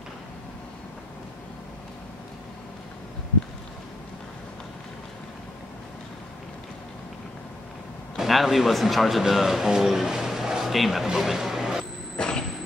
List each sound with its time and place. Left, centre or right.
8.2 s speech: centre
12.2 s vehicle: centre